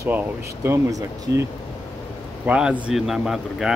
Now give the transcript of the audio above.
Pessoal, estamos aqui quase na madrugada.